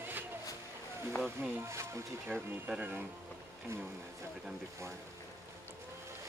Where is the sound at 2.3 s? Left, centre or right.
Centre.